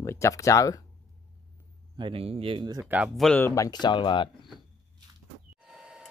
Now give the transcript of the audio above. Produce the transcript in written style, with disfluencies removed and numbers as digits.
ចាប់ខ្ចៅហើយនឹងយើងធ្វើការវិលបាញ់ខ្យល់បាទ។